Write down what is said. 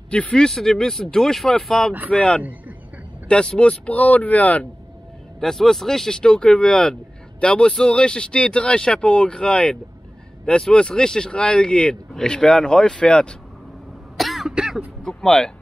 Die Füße, die müssen durchfallfarben werden. Das muss braun werden. Das muss richtig dunkel werden. Da muss so richtig die Dreischepperung rein. Das muss richtig reingehen. Ich bin ein Heupferd. Guck mal.